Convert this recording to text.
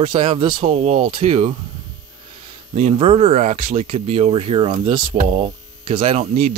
Course, I have this whole wall too. The inverter actually could be over here on this wall because I don't need